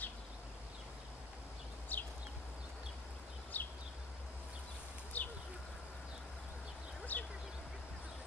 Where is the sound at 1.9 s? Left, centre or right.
Left.